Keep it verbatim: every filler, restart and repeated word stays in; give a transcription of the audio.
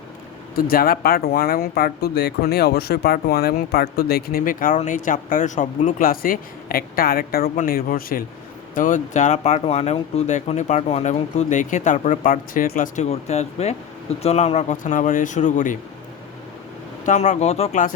তো যারা part one এবং পার্ট টু দেখোনি, অবশ্যই পার্ট ওয়ান এবং পার্ট টু দেখে নেবে, কারণ এই চ্যাপ্টারের সবগুলো ক্লাসই একটা আরেকটার উপর নির্ভরশীল। তো যারা পার্ট ওয়ান এবং টু দেখোনি, পার্ট ওয়ান এবং টু দেখে তারপরে পার্ট থ্রি এর ক্লাসটি করতে আসবে। তো চলো আমরা কথা না বাড়িয়ে শুরু করি। তো আমরা গত ক্লাসে